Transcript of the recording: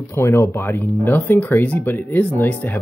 2.0 body, nothing crazy, but it is nice to have